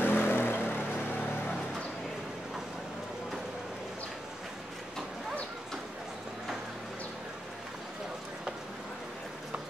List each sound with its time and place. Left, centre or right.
0.0 s vehicle: left